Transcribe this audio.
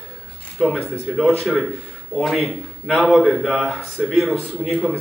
Tome ste svjedočili. Oni navode da se virus u njihovim